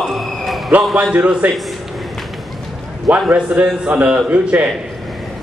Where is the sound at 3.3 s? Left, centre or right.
Right.